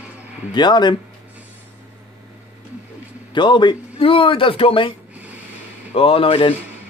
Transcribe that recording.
Got him. Colby. Oh, that's got me. Oh, no, he didn't.